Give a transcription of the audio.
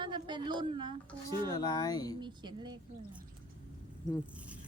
น่าจะเป็นรุ่นนะเพราะว่า ชื่ออะไร มีเขียนเลขด้วยนะ